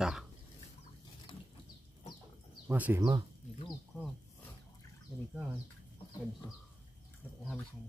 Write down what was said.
Masih mah. Ini kan. Habis. Habis.